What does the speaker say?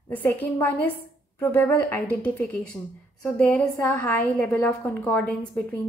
The second one is probable identification. So there is a high level of concordance between